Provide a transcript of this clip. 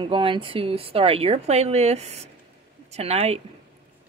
I'm going to start your playlist tonight.